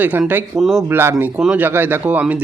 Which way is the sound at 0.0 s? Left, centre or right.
Right.